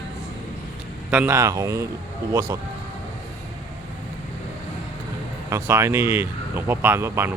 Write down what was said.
ด้านหน้าของอุโบสถ ทางซ้ายนี่หลวงพ่อปานวัดบางนม